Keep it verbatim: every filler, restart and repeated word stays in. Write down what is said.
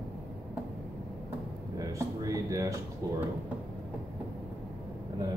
Dash three dash chloro. And then